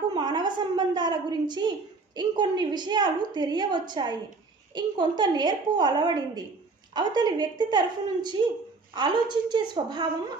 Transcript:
మానవ సంబంధాల గురించి ఇంకొన్ని విషయాలు తెలియవచ్చాయి. ఇంకొంత నేర్పు అలవడింది. అవతలి వ్యక్తి తరఫు నుంచి ఆలోచించే స్వభావం.